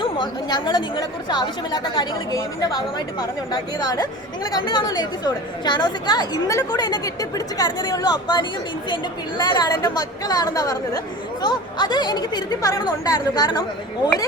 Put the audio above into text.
ഞങ്ങൾ നിങ്ങളെക്കുറിച്ച് ആവശ്യമില്ലാത്ത കാര്യങ്ങൾ ഗെയിമിന്റെ ഭാഗമായിട്ട് പറഞ്ഞുണ്ടാക്കിയതാണ്. നിങ്ങൾ കണ്ടു കാണുമല്ലോ എപ്പിസോഡ്. ഷാനോസിക്ക ഇന്നലെ കൂടെ എന്നെ കെട്ടിപ്പിടിച്ച് കരഞ്ഞതേ ഉള്ളൂ. അപ്പാനിയും ബിൻസി എന്റെ പിള്ളേരാണ്, എന്റെ മക്കളാണെന്നാ പറഞ്ഞത്. സോ അത് എനിക്ക് തിരുത്തി പറയണമെന്നുണ്ടായിരുന്നു. കാരണം ഒരേ